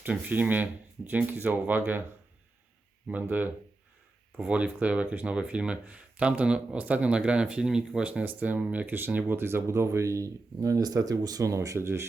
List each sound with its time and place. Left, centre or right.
0.3 s speech: right
3.1 s speech: right
8.2 s speech: right